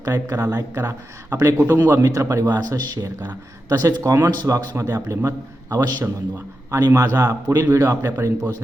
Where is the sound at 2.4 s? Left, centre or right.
Right.